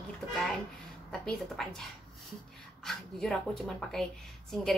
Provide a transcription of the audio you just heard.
Gitu kan. Tapi tetap aja, jujur aku cuman pakai skincare.